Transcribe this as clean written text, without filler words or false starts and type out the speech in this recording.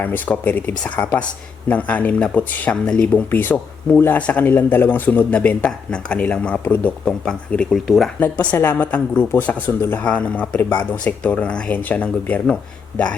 Farmers Cooperative sa Capas ng 69,000 piso mula sa kanilang dalawang sunod na benta ng kanilang mga produktong pang-agrikultura. Nagpasalamat ang grupo sa kasundalohan ng mga pribadong sektor ng ahensya ng gobyerno dahil